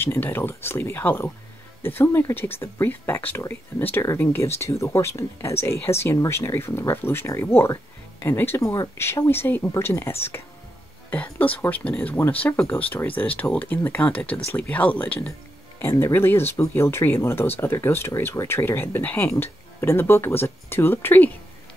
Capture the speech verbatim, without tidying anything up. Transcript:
Entitled Sleepy Hollow, the filmmaker takes the brief backstory that Mister Irving gives to the horseman as a Hessian mercenary from the Revolutionary War and makes it more, shall we say, Burton-esque. The Headless Horseman is one of several ghost stories that is told in the context of the Sleepy Hollow legend, and there really is a spooky old tree in one of those other ghost stories where a traitor had been hanged, but in the book it was a tulip tree.